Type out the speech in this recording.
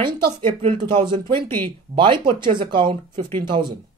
9th of April 2020 by purchase account 15,000.